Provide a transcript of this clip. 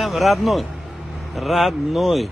Ham родной. Родной.